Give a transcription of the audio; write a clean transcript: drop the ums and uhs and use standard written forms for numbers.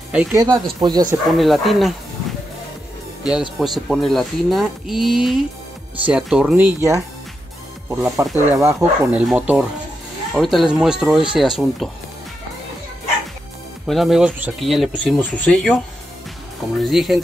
Ahí queda, después ya se pone la tina. Ya después se pone la tina y se atornilla por la parte de abajo con el motor. Ahorita les muestro ese asunto. Bueno amigos, pues aquí ya le pusimos su sello. Como les dije,